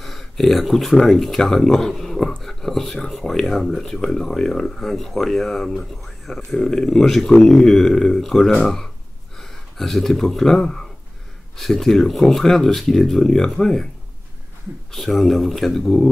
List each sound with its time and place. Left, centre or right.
0.0 s speech: centre
14.9 s speech: centre